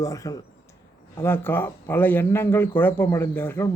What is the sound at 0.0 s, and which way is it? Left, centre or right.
A man's voice, centre.